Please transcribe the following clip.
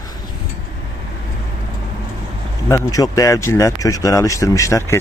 Bakın çok da evciller. Çocuklar alıştırmışlar.